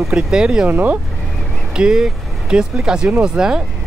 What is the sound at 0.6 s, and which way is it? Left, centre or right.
Speech, right.